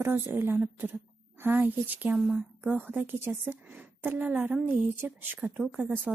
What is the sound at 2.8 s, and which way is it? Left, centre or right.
A woman's voice, right.